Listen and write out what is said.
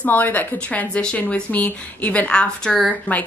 Smaller that could transition with me even after my